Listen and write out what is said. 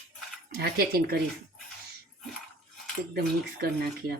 હાથેથી કરીશું, એકદમ મિક્સ કરી નાખીએ.